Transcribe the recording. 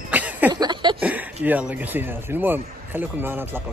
يلا قالت لي المهم خليكم معنا نتلاقاو.